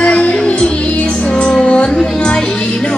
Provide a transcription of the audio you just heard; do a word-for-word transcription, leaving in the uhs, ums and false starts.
สอนให้